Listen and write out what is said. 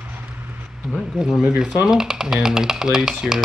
All right, go ahead and remove your funnel and replace your